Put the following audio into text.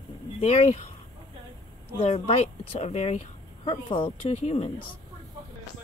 Their bites are very hurtful to humans.